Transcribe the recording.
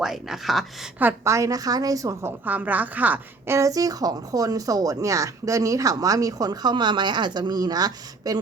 นะคะถัดไปนะคะในส่วนของความรักค่ะ Energy ของคนโสดเนี่ย เดือนนี้ถามว่ามีคนเข้ามาไหมอาจจะมีนะ เป็น